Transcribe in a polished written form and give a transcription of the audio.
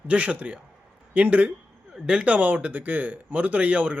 ஜெய் சத்ரியா. இன்று டெல்டா மாவட்டத்துக்கு மருத்துவர் ஐயா அவர்கள்.